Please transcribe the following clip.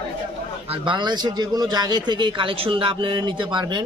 আর বাংলাদেশের যে কোনো জায়গায় থেকে এই কালেকশনটা আপনারা নিতে পারবেন।